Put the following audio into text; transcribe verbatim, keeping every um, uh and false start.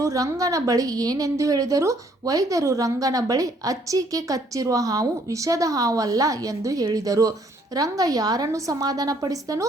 ರಂಗನ ಬಳಿ ಏನೆಂದು ಹೇಳಿದರು? ವೈದ್ಯರು ರಂಗನ ಬಳಿ ಅಚ್ಚಿಗೆ ಕಚ್ಚಿರುವ ಹಾವು ವಿಷದ ಹಾವಲ್ಲ ಎಂದು ಹೇಳಿದರು. ರಂಗ ಯಾರನ್ನು ಸಮಾಧಾನಪಡಿಸಿದನು?